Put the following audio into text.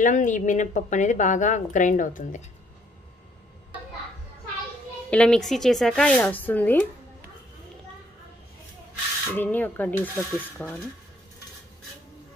బెల్లం ఈ మినప్పప్పు అనేది బాగా గ్రైండ్ అవుతుంది. ఇలా మిక్సీ చేశాక ఇలా వస్తుంది. దీన్ని ఒక డీస్లో తీసుకోవాలి.